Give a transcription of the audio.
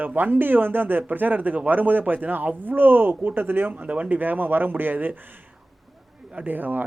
வண்டி வந்து அந்த பிரச்சார இடத்துக்கு வரும்போதே பார்த்தீங்கன்னா அவ்வளோ கூட்டத்துலேயும் அந்த வண்டி வேகமாக வர முடியாது. அப்படியே.